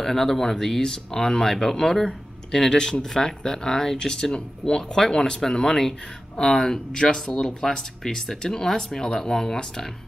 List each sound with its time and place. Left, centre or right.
0.0 s speech: centre